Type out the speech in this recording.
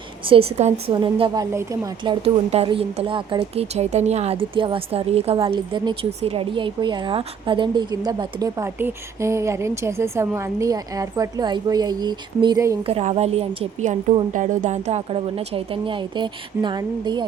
శశికాంత్ సునంద వాళ్ళైతే మాట్లాడుతూ ఉంటారు. ఇంతలో అక్కడికి చైతన్య ఆదిత్య వస్తారు. ఇక వాళ్ళిద్దరిని చూసి రెడీ అయిపోయారా, పదండి కింద birthday party arrange చేసేసాము, అన్ని ఏర్పాట్లు అయిపోయాయి, మీరే ఇంకా రావాలి అని చెప్పి అంటూ ఉంటాడు. దాంతో అక్కడ ఉన్న చైతన్య అయితే నాంది.